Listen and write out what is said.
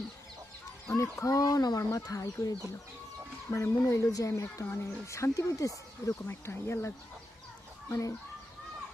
অনেকক্ষণ আমার মাথা করে দিল, মানে মনে হইলো যে আমি একটা মানে শান্তি পাইতেছি, এরকম একটা ইয়া লাগ মানে।